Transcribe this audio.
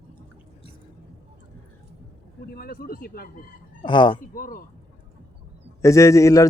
হ্যাঁ, এই যে ইলার।